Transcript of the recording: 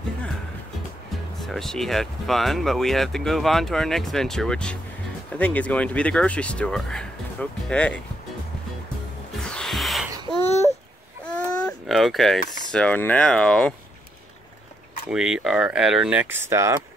Yeah. So she had fun, but we have to move on to our next venture, which I think is going to be the grocery store. Okay. Okay, so now we are at our next stop.